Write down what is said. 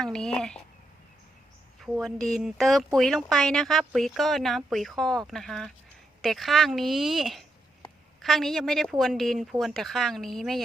างนี้ พรวนดินเติมปุ๋ยลงไปนะคะ ปุ๋ยก็น้ำปุ๋ยคอกนะคะ แต่ข้างนี้ ยังไม่ได้พรวนดินพรวนแต่ข้างนี้แม่